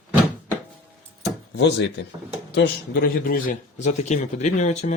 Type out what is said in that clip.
возити. Тож, дорогі друзі, за такими подрібнювачами.